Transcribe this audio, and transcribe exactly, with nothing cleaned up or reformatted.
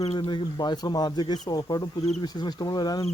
Bye from R J case. ഉറപ്പായിട്ടും പുതിയ പുതിയ വിശേഷം ഇഷ്ടംപോലെ വരാനുണ്ട്.